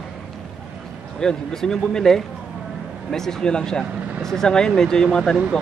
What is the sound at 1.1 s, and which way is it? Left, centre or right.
Speech, centre.